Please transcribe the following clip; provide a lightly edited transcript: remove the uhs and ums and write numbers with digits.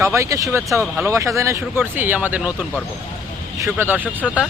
সবাইকে শুভেচ্ছা ও ভালোবাসা জানিয়ে শুরু করছি আমাদের নতুন পর্ব। সুপ্রিয় দর্শক শ্রোতা,